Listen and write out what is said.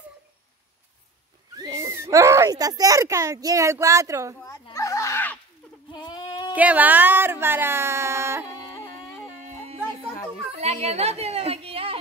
¡Ay, está cerca! ¿Quién es el 4? ¡Qué bárbara! La que no tiene maquillaje.